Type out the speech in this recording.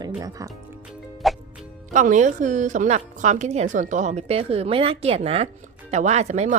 หน้าผัก กล่องนี้ก็คือสำหรับความคิดเห็นส่วนตัวของพี่เป้คือไม่น่าเกลียดนะ แต่ว่าอาจจะไม่เหมาะ